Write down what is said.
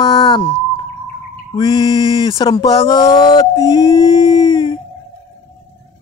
Wih, serem banget. Ih.